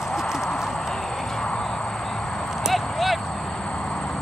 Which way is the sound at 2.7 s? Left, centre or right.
Centre.